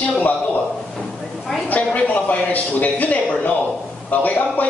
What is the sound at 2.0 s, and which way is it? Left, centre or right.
A man's voice, left.